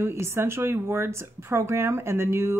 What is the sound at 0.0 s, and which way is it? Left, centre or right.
Speech, right.